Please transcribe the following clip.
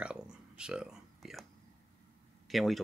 Album. So, yeah. Can't wait to